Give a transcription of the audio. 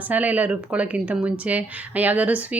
ಮಸಾಲೆ ಎಲ್ಲ ರುಬ್ಕೊಳ್ಳೋಕ್ಕಿಂತ ಮುಂಚೆ ಯಾವ್ದಾದ್ರು ಸ್ವೀಟ್.